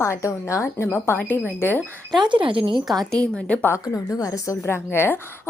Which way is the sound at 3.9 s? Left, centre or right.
Left.